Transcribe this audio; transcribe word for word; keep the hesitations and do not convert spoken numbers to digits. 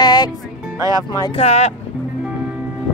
I have my cup.